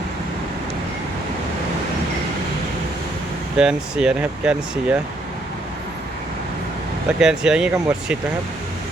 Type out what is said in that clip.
แกนเสียนะครับ แกนเสีย ถ้าแกนเสียอย่างนี้ก็หมดสิทธิ์นะครับ